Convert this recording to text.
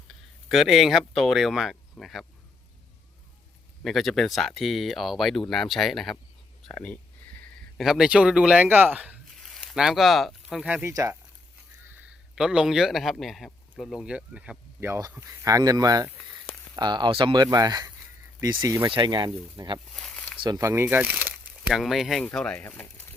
เกิดเองครับโตเร็วมากนะครับ นี่ก็จะเป็นสระที่เอาไว้ดูดน้ำใช้นะครับสระนี้ นะครับในช่วงฤดูแล้งก็ น้ำก็ค่อนข้างที่จะ ลดลงเยอะนะครับเนี่ยครับลดลงเยอะนะครับ เดี๋ยวหาเงินมา เอา submerse มา DC มาใช้งานอยู่นะครับ ส่วนฝั่งนี้ก็ ยังไม่แห้งเท่าไหร่ครับ.